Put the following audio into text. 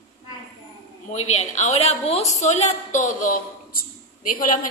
Muy bien, ahora vos sola todo. Dejo las